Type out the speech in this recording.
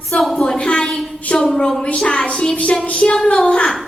ส่งผลให้ชมรมวิชาชีพช่างเชื่อมโลหะ